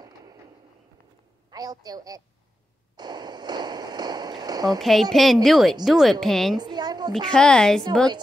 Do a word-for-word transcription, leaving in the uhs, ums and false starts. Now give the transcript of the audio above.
I'll do it. Okay, Pin, do it. Do it, Pin. Because book.